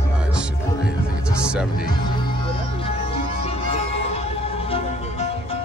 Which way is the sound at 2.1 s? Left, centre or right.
Centre.